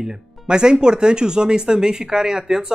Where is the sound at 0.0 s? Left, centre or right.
Right.